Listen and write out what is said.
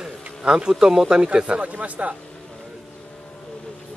アンプとモーター見てさ。来ました。